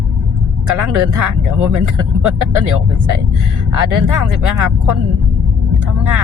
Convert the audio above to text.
กำลังเดินทางจ้ะบ่แม่น เดี๋ยวไปใส่เดินทางสิไปหาคน ทำงาน